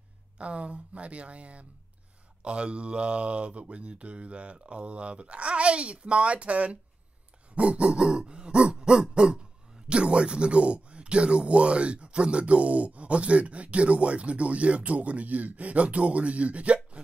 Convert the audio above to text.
Oh, maybe I am. I love it when you do that. I love it. Hey, it's my turn. Get away from the door. Get away from the door. I said, get away from the door. Yeah, I'm talking to you. I'm talking to you. Yeah.